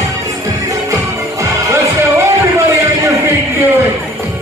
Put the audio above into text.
Let's go, everybody on your feet and do it.